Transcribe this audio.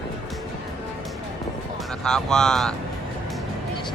นะครับว่า